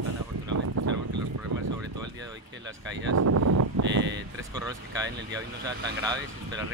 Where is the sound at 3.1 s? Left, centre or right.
Right.